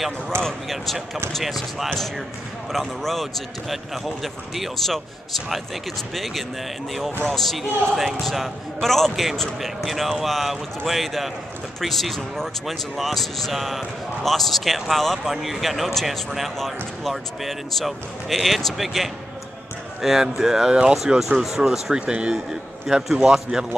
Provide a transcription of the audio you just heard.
On the road. We got a couple chances last year, but on the road's a whole different deal. So I think it's big in the overall seeding of things. But all games are big, you know, with the way the preseason works, wins and losses, losses can't pile up on you. You got no chance for an at-large bid, and so it's a big game. And it also goes sort of the streak thing. You have two losses, you haven't